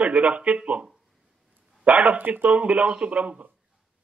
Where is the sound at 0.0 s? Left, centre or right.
Right.